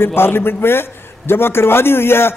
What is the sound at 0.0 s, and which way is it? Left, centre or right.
A man's voice, left.